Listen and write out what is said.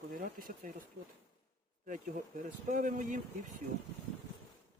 Ковирятися цей розплод. Третього переставимо їм і все.